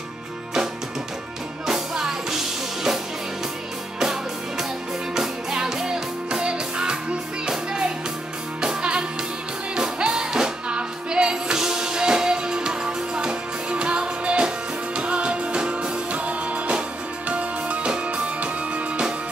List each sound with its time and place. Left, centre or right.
1.7 s music: centre
4.0 s music: centre